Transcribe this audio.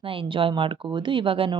Enjoy ಮಾಡ್ಕೋಬೋದು. ಇವಾಗ.